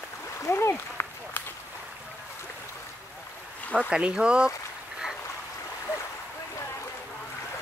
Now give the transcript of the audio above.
Lili. Oh, kalihok.